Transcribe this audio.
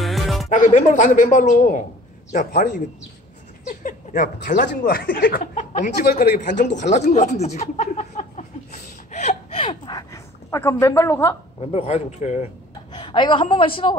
야, 그 맨발로 다녀, 맨발로. 야, 발이 이거. 야, 갈라진 거 아니야? 이거? 엄지발가락이 반 정도 갈라진 거 같은데, 지금. 아, 그럼 맨발로 가? 맨발로 가야지, 어떡해. 아, 이거 한 번만 신어봐.